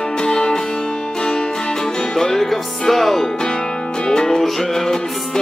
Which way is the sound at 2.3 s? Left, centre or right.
Centre.